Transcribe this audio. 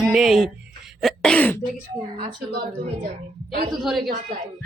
নেই। এই তো ধরে গেছে।